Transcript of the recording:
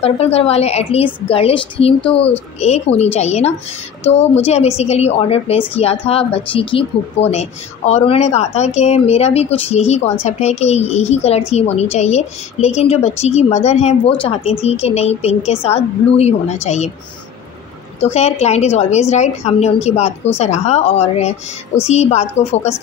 Purple करवा लें, at least girlish theme तो एक होनी चाहिए ना। तो मुझे basically order place किया था बच्ची की फुप्पो ने और उन्होंने कहा था कि मेरा भी कुछ यही कॉन्सेप्ट है कि यही कलर थीम होनी चाहिए, लेकिन जो बच्ची की मदर हैं वो चाहती थी कि नहीं, पिंक के साथ ब्लू ही होना चाहिए। तो खैर, client is always right, हमने उनकी बात को सराहा और उसी बात को फोकस।